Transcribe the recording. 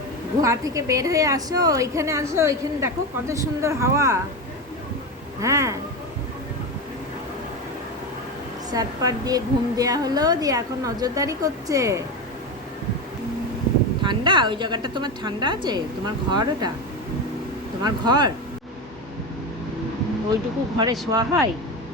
গুহা থেকে বের হয়ে আসো, এখানে আসো, এখানে দেখো কত সুন্দর হাওয়া। হ্যাঁ, শার্ট পাট দিয়ে ঘুম দেয়া হলো, দিয়ে এখন নজরদারি করছে। ঠান্ডা ওই জায়গাটা তোমার ঠান্ডা আছে? তোমার ঘর ওটা, তোমার ঘর, ওইটুকু ঘরে শোয়া হয়?